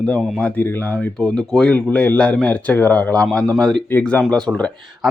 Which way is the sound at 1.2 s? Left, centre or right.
Centre.